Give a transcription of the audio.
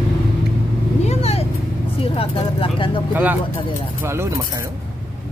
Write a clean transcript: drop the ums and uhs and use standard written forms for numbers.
Ni nak sirap dalam belakang tu aku duduk tadi lah. Lalu nak makan tu.